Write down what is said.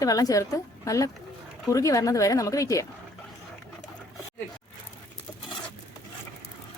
വെള്ളം ചേർത്ത് നല്ല കുറുകി വരുന്നത് വരെ നമുക്ക് വെയിറ്റ് ചെയ്യാം.